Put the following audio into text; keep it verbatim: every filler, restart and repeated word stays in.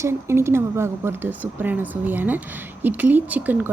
இன்றைக்கி நம்ம பார்க்க போகிறது சூப்பரான சுவையான இட்லி சிக்கன்.